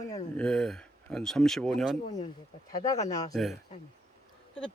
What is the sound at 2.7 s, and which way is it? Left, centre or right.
Speech, centre.